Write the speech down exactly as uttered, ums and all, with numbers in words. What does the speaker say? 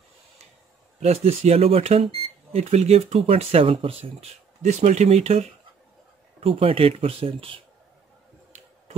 Press this yellow button, it will give two point seven percent. This multimeter two point eight percent.